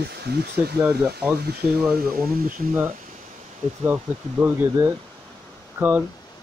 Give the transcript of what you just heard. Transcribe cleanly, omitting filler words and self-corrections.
Yükseklerde az bir şey var ve onun dışında etraftaki bölgede kar.